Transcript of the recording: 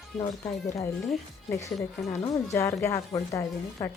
ನೋಡ್ತಾ ಇದ್ದೀರಾ ಇಲ್ಲಿ. ನೆಕ್ಸ್ಟ್ ಇದಕ್ಕೆ ನಾನು ಜಾರ್ಗೆ ಹಾಕ್ಕೊಳ್ತಾ ಇದ್ದೀನಿ. ಕಟ್.